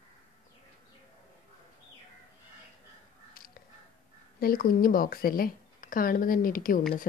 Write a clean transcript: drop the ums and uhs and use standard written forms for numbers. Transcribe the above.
നല്ല കുഞ്ഞു ബോക്സ് അല്ലേ, കാണുമ്പോൾ തന്നെ ഒരു ക്യൂട്ട്നെസ്.